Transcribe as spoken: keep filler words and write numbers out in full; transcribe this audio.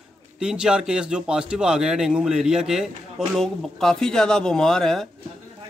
तीन चार केस जो पॉजिटिव आ गए हैं डेंगू मलेरिया के और लोग काफ़ी ज़्यादा बीमार हैं।